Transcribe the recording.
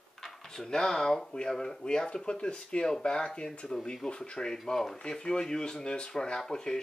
So now we have to put this scale back into the legal for trade mode. If you are using this for an application.